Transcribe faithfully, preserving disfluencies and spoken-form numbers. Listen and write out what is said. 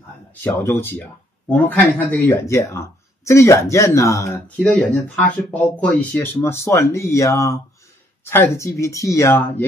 小周期啊。我们看一看这个软件啊，这个软件呢，提到软件，它是包括一些什么算力呀、Chat G P T 呀、人。